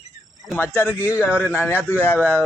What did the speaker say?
மச்சானுக்கு அவர் நான் நேற்று.